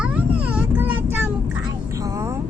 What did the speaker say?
એકલા ચમકાય. હા.